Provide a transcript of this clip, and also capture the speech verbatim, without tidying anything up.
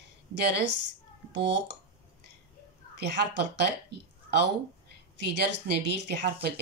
درس بوق في حرف الق، أو في درس نبيل في حرف.